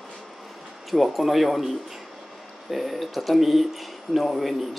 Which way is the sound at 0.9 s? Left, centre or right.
Centre.